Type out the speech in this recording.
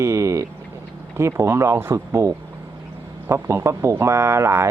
ที่ผมลองฝึกปลูก เพราะผมก็ปลูกมาหลาย